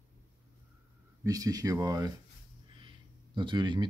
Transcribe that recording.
Wichtig hierbei natürlich mit.